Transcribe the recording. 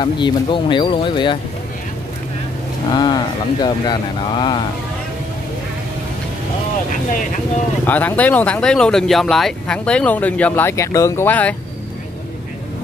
Làm gì mình cũng không hiểu luôn quý vị ơi. Lãnh cơm ra nè đó. Rồi thẳng tiến luôn, thẳng tiến luôn, đừng dòm lại, thẳng tiến luôn, đừng dòm lại, kẹt đường cô bác ơi.